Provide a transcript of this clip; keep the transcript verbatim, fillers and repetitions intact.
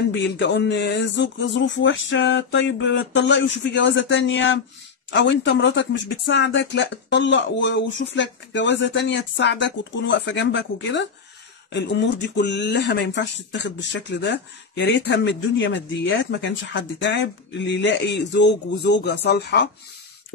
بيلجأوا ان الزوج ظروفه وحشة، طيب اتطلقي وشوفي جوازة تانية، أو انت مراتك مش بتساعدك، لا اتطلق و- وشوف لك جوازة تانية تساعدك وتكون واقفة جنبك وكده. الأمور دي كلها ما ينفعش تتاخد بالشكل ده. يا ريت هم الدنيا ماديات، ما كانش حد تعب. اللي يلاقي زوج وزوجة صالحة.